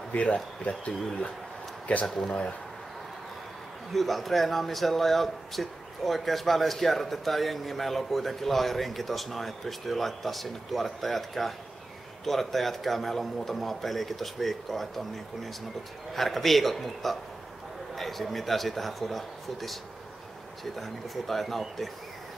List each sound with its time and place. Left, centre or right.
0.1 s speech: left
2.0 s speech: centre
3.9 s speech: centre